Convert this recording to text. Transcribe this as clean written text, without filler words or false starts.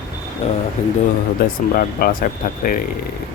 Hindu हृदय सम्राट Balasaheb Thackeray.